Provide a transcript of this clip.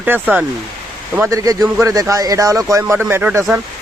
Station. তোমাদেরকে zoom করে দেখায়, এটা হলো কোয়েম্বাটুর মেট্রো স্টেশন।